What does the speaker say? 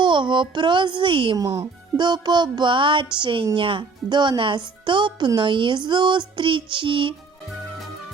Про зиму. До побачення, до наступної зустрічі!